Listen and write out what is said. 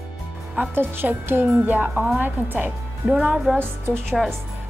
After checking their online contact, do not rush to judge.